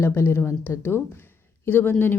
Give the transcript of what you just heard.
Available ಇರುವಂಥದ್ದು. ಇದು ಬಂದು.